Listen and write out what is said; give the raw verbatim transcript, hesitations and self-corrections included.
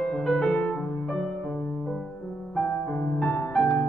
(no speech)